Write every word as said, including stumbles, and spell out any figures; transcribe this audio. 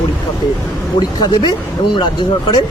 পরীক্ষা পেয়ে পরীক্ষা দেবে এবং রাজ্য সরকারের।